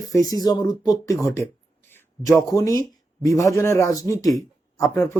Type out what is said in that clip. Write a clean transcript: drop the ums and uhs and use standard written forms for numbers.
ফেসিজমের উৎপত্তি ঘটে, যখনই বিভাজনের রাজনীতি আপনার।